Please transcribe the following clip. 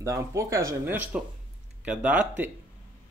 Da vam pokažem nešto, kad date.